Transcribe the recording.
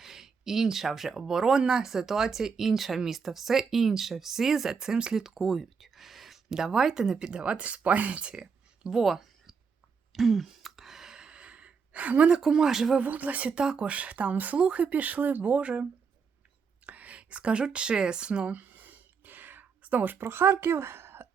Інша вже оборонна ситуація, інше місто, все інше, всі за цим слідкують. Давайте не піддаватись паніці. Бо у мене кума живе в області також, там слухи пішли, Боже. І скажу чесно, знову ж про Харків.